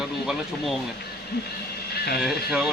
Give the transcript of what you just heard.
ดูวันละชั่วโมงเนี่ย เขา